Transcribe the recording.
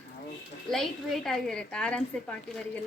Light weight ಆಗಿರುತ್ತೆ, ಆರಾಮ್ಸೆ party ವೇರಿಗೆಲ್ಲ.